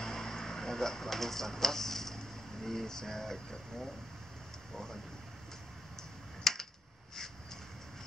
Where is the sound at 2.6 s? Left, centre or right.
Centre.